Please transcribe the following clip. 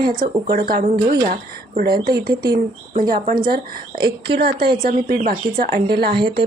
ह्याचं उकड काढून घेऊया कुरड्या. तर इथे 3 म्हणजे आपण जर 1 किलो आता याचं मी पीठ बाकीचं आणलेलं आहे ते.